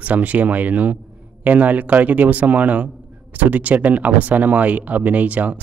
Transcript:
സംശയമായിരുന്നു. എന്നാൽ കഴിഞ്ഞ ദിവസമാണ് സുധിച്ചേട്ടൻ അവസാനമായി അഭിനയിച്ച.